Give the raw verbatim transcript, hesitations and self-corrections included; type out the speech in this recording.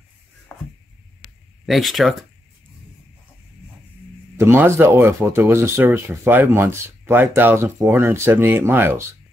Thanks, Chuck. The Mazda oil filter was in service for five months, five thousand four hundred seventy-eight miles.